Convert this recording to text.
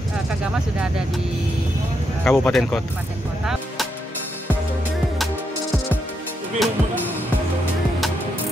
Kagama sudah ada di kabupaten kota. Kabupaten kota.